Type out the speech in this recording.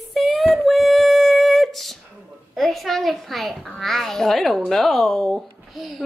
Sandwich! What's wrong with my eye? I don't know.